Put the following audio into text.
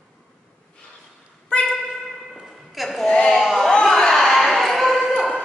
Break. Good boy. Let's go, let's go.